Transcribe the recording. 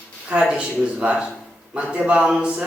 Kardeşimiz var. Madde bağımlısı.